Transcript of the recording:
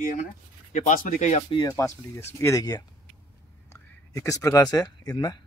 ये हमने ये पास में दिखाई आपको, ये पास में लीजिए, ये देखिए ये किस प्रकार से इनमें।